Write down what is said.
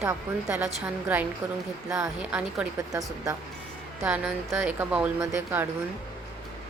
टाकून त्याला छान ग्राइंड करून घेतला आहे आणि कढीपत्तासुद्धा. त्यानंतर एका बाउलमध्ये काढून.